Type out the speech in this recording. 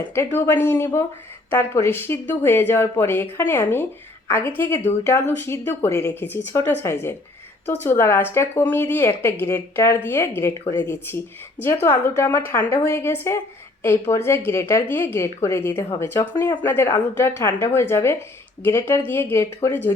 একটা ডো বানিয়ে নিব। তারপরে সিদ্ধ হয়ে যাওয়ার পরে এখানে আমি আগে থেকে দুইটা আলু সিদ্ধ করে রেখেছি ছোট সাইজের। তো চুলার আঁচটা কমিয়ে দিয়ে একটা গ্রেটার দিয়ে গ্রেট করে দিচ্ছি। যেহেতু আলুটা আমার ঠান্ডা হয়ে গেছে, এই পর্যায়ে গ্রেটার দিয়ে গ্রেট করে দিতে হবে। যখনই আপনাদের আলুটা ঠান্ডা হয়ে যাবে, গ্রেটার দিয়ে গ্রেট করে।